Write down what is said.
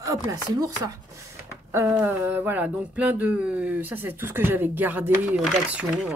Hop là, c'est lourd ça. Voilà, donc plein de... Ça, c'est tout ce que j'avais gardé d'Action.